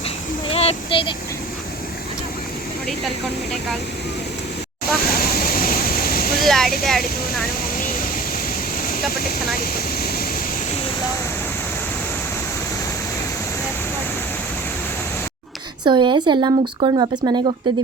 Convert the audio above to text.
ಭಯ ಆಗ್ತಾ ಇದೆ ನೋಡಿ, ತಲ್ಕೊಂಡ್ಬಿಟ್ಟೆ ಕಾಲು. ಫುಲ್ ಆಡಿದೆ ಆಡಿದ್ದು ನಾನು ಮಮ್ಮಿ, ಸಿಕ್ಕಾಪಟ್ಟೆ ಚೆನ್ನಾಗಿತ್ತು. ಸೊ ಎಸ್, ಎಲ್ಲ ಮುಗಿಸ್ಕೊಂಡು ವಾಪಸ್ ಮನೆಗೆ ಹೋಗ್ತಿದ್ದೀವಿ.